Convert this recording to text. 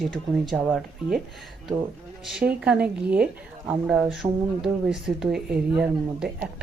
যেটুকুনি যাওয়ার ইয়ে। তো সেইখানে গিয়ে আমরা সমুদ্র বিস্তৃত এরিয়ার মধ্যে একটা।